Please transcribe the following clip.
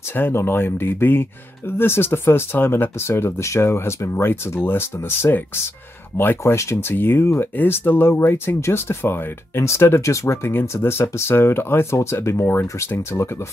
10 on IMDb, this is the first time an episode of the show has been rated less than a 6. My question to you, is the low rating justified? Instead of just ripping into this episode, I thought it'd be more interesting to look at the